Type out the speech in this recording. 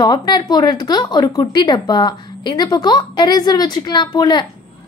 Sharpener போடுறதுக்கு ஒரு குட்டி டப்பா. இந்த பக்கம் எரேசர் வச்சுக்கலாம் போல.